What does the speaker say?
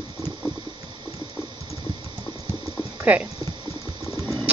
Okay.